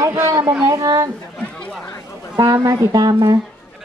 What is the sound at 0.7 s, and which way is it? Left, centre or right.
Speech, right.